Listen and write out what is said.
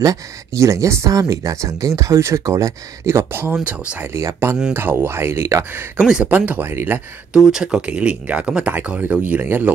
咧，2013年啊，曾經推出過咧呢個 Pontos 系列啊，奔圖系列啊。咁其實奔圖系列咧都出過幾年㗎，咁啊大概去到2016。